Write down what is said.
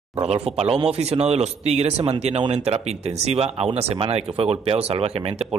Rodolfo Palomo, aficionado de los Tigres, se mantiene aún en terapia intensiva a una semana de que fue golpeado salvajemente por